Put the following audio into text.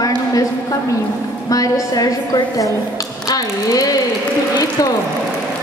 No mesmo caminho. Mário Sérgio Cortella. Aê, que bonito!